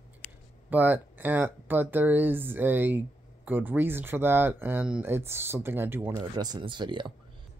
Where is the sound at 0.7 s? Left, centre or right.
Centre.